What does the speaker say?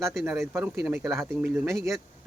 Natin na Red Parunquin na may kalahating milyon mahigit.